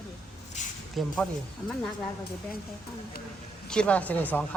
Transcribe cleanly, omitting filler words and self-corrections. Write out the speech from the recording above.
เตรียมพอดี มันหนักหลายก็สิแบ่งใส่ข้าง คิดว่าสิได้สอง